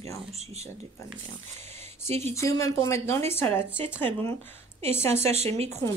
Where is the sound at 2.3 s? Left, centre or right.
Centre.